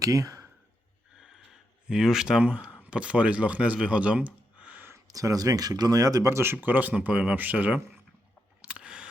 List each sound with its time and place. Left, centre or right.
0.0 s speech: right
1.9 s speech: centre
5.0 s speech: right
6.3 s speech: right
8.6 s camera: centre